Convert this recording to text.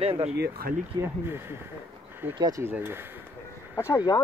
ये खाली किया है ये इसमें। ये क्या चीज़ है ये? अच्छा, यहाँ।